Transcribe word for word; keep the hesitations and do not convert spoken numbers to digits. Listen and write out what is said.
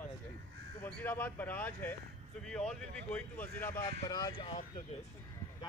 तो वजीराबाद barrage है, so we all will be going to Wazirabad Barrage after this.